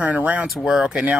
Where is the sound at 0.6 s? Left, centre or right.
Centre.